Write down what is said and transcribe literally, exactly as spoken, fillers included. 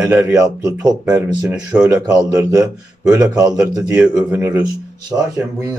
Neler yaptı, top mermisini şöyle kaldırdı, böyle kaldırdı diye övünürüz. Sakin bu.